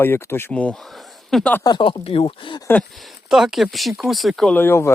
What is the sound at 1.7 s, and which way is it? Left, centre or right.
Speech, left.